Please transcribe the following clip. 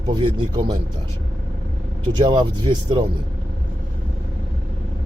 Odpowiedni komentarz. To działa w dwie strony.